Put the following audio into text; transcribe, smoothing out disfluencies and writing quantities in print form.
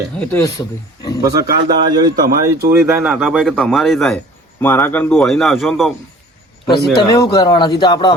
એ તો એ જ છે ભાઈ. બસ કાલ દાડા જેવી તમારી ચોરી થાય નાથાભાઈ કે તમારી થાય, મારા કણ દોડીને આવશો ને તો પછી તમે એવું કરવાના તો આપણા.